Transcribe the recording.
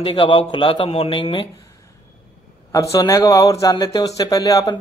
का भाव खुला था मॉर्निंग में। अब सोने का भाव और जान लेते हैं। उससे पहले अपन।